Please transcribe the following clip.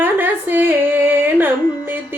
సేనం.